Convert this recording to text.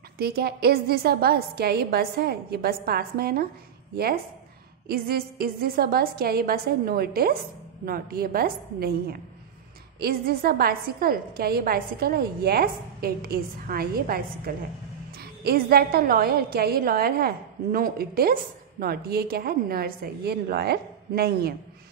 ठीक है। Is this a bus? क्या ये बस है? ये बस पास में है ना? Yes. Is this a bus? क्या ये बस है? No, it is not. ये बस नहीं है। Is this a bicycle? क्या ये बाइसिकल है? Yes, it is. हाँ, ये बाइसिकल है। Is that a lawyer? क्या ये लॉयर है? No, it is not. ये क्या है? नर्स है, ये लॉयर नहीं है।